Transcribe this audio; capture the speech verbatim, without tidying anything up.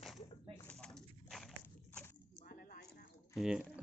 นี่